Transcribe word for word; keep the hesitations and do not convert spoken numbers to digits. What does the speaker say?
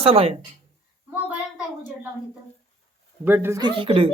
मसाला आहे. मोबाईल काय उजेड लावून इथं. बॅटरी की इकडे.